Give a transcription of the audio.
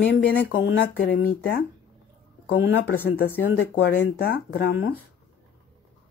También viene con una cremita, con una presentación de 40 gramos.